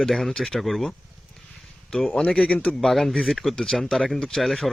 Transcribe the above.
দেখানোর চেষ্টা করব। তো অনেকেই কিন্তু বাগান ভিজিট করতে চান, তারা কিন্তু চাইলে।